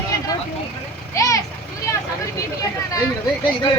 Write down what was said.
ஏய் சூர்யா, சபரி.